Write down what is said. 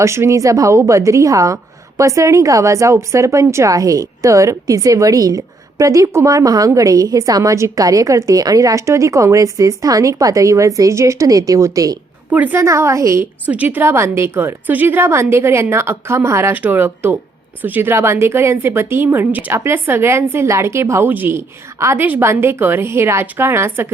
अश्विनीचा भाऊ बद्री हा पसरणी गावाचा उपसरपंच आहे, तर तिचे वडील प्रदीप कुमार महांगडे हे सामाजिक कार्यकर्ते आणि राष्ट्रवादी काँग्रेसचे स्थानिक पातळीवरचे ज्येष्ठ नेते होते. पुढचं नाव आहे सुचित्रा बांदेकर. सुचित्रा बांदेकर यांना अख्खा महाराष्ट्र ओळखतो. सुचित्रा बांदेकर यांचे पती म्हणजे आपल्या सगळ्यांचे लाडके भाऊजी आदेश बांदेकर हे राजकारणात सक्रिय.